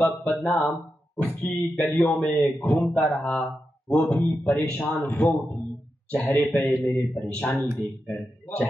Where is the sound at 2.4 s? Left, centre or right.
Centre.